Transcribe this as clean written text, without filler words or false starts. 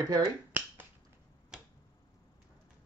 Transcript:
Perry.